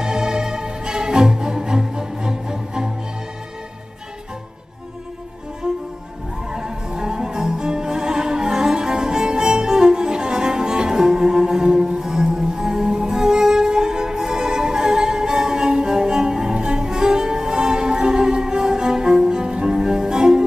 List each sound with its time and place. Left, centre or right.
0.0 s music: centre
5.6 s music: centre